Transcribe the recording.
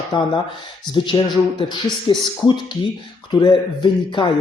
Szatana, zwyciężył te wszystkie skutki, które wynikają.